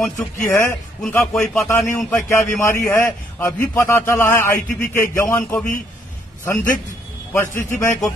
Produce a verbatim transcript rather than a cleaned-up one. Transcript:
पहुंच चुकी है, उनका कोई पता नहीं उन पर क्या बीमारी है। अभी पता चला है I T B के एक जवान को भी संदिग्ध परिस्थिति में।